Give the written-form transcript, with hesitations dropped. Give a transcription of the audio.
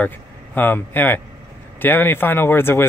Anyway, do you have any final words of wisdom?